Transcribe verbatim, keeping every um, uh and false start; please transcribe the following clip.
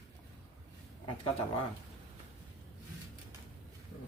อ่ะก็จับว่า